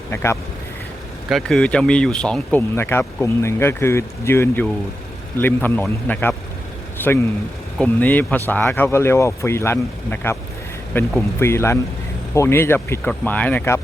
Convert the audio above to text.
นะครับ ก็คือจะมีอยู่ 2 กลุ่มนะครับ กลุ่มหนึ่งก็คือยืนอยู่ริมถนนนะครับ ซึ่งกลุ่มนี้ภาษาเขาก็เรียกว่าฟรีแลนซ์นะครับ เป็นกลุ่มฟรีแลนซ์พวกนี้จะผิดกฎหมายนะครับ